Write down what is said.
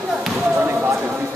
Running clock.